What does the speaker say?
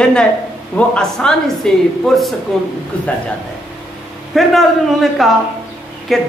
दिन है वो आसानी से पुरसकून गुजर जाता है। फिर नाज़रीन उन्होंने कहा कि।